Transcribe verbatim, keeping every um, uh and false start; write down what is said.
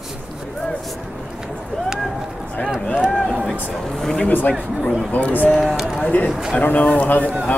I don't know. I don't think so. I mean, he was like here when the ball was hit. I don't know how the, how.